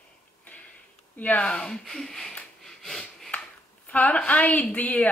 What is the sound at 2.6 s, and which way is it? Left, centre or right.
Sniff, centre.